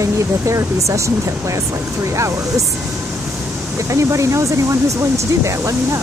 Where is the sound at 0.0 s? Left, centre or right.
Right.